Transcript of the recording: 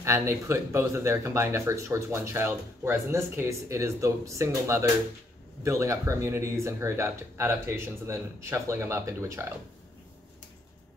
And they put both of their combined efforts towards one child, whereas in this case, it is the single mother building up her immunities and her adaptations and then shuffling them up into a child.